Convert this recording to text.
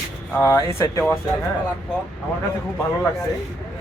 এই সাইডটাও আছে। হ্যাঁ, আমার কাছে খুব ভালো লাগছে।